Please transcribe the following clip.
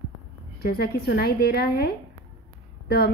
जैसा कि सुनाई दे रहा है, त।